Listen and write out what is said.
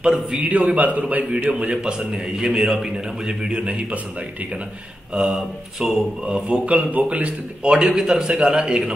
पर वीडियो की बात करूं भाई, वीडियो मुझे पसंद नहीं आई, ये मेरा ओपिनियन है, मुझे वीडियो नहीं पसंद आई, ठीक है ना। सो वोकलिस्ट ऑडियो की तरफ से गाना एक नंबर।